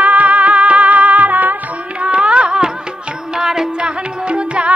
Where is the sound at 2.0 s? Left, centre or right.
Right.